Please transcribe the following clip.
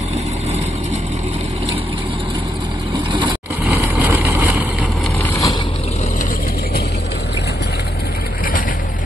(no speech)